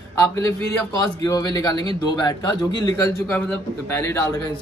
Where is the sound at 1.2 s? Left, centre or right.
Centre.